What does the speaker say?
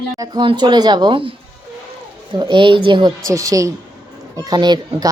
এখন চলে যাব। তো এই যে হচ্ছে সেই এখানের।